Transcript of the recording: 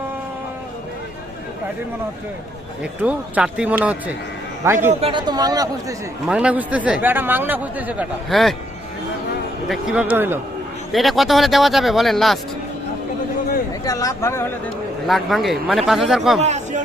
একটু চারটি মনে হচ্ছে। ভাই কি বেটা তো মাংনা খুঁজতেছে। মাংনা খুঁজতেছে? বেটা মাংনা খুঁজতেছে বেটা। হ্যাঁ, এটা কিভাবে হইলো? তো এটা কত হলে দেওয়া যাবে বলেন লাস্ট? এটা লাখ ভাঙে হলে দেখবো। লাখ ভাঙে মানে 5,000 কম।